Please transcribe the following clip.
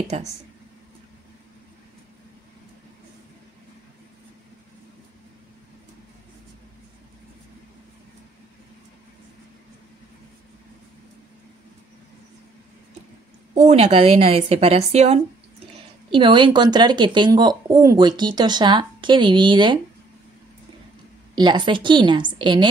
Una cadena de separación y me voy a encontrar que tengo un huequito ya que divide las esquinas. En